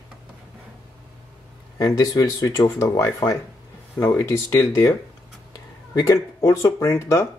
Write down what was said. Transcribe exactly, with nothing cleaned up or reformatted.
And this will switch off the Wi-Fi. Now it is still there. We can also print the